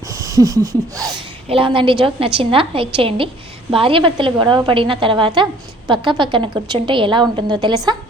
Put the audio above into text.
ఎలా ఉందండి జోక్? నచ్చిందా? లైక్ చేయండి. భార్యాభర్తలు గొడవ పడిన తర్వాత పక్క పక్కన కూర్చుంటే ఎలా ఉంటుందో తెలుసా?